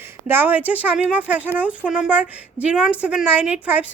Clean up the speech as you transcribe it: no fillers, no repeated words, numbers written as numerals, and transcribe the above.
দেওয়া হয়েছে। Shamima fashion house, phone number 017985।